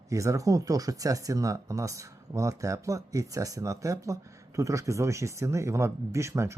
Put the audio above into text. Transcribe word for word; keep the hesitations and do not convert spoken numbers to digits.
І за рахунок того, що ця стіна у нас вона тепла, і ця стіна тепла, тут трошки зовнішні стіни, і вона більш-менш.